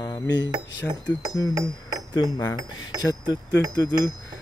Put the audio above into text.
Mommy shark 뚜뚜 뚜 샤뚜뚜뚜.